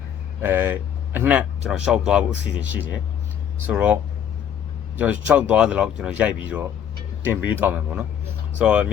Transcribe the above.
အဲအနှံ့ကျွန်တော်လျှောက်သွားဖို့အစီအစဉ်ရှိတယ်ဆိုတော့ကျွန်တော်လျှောက်သွားသလောက်ကျွန်တော်ရိုက်ပြီးတော့တင်ပေးသွားမယ်ပေါ့နော်ဆိုတော့။